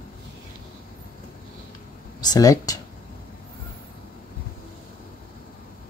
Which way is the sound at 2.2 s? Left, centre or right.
Centre.